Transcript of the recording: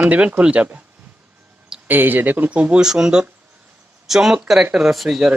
দিবেন, খুলে যাবে। এই যে দেখুন, খুবই সুন্দর চমৎকার একটা রেফ্রিজারেটর।